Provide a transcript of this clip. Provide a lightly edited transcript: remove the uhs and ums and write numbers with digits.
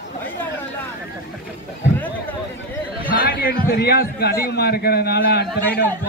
Audience ரியாஸ்க்கு அதிகமா இருக்கிறதுனால அடுத்த ரைடு.